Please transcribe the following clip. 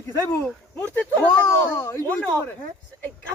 কি যাইবো? মূর্তি চলে যাইবো। এই মনে হয়। হ্যাঁ। এই।